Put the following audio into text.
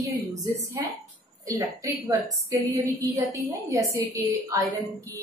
ये यूजेस हैं, electric works के लिए भी की जाती है, जैसे कि आयरन की।